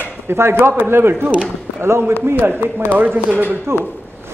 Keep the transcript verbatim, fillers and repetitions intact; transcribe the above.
If I drop at level two, along with me, I'll take my origin to level two.